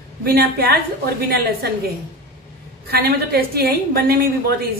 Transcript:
बिना प्याज और बिना लहसुन के। खाने में तो टेस्टी है ही, बनने में भी बहुत इजी।